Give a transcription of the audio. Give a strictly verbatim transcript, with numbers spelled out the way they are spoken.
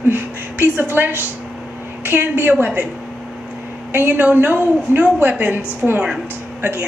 Piece of flesh can be a weapon. And you know, no, no weapons formed against.